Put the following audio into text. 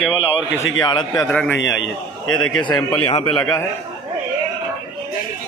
केवल और किसी की आड़त पे अदरक नहीं आई है। ये देखिए सैंपल यहाँ पे लगा है।